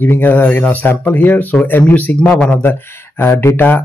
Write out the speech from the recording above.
Giving a sample here. So mu sigma, one of the data.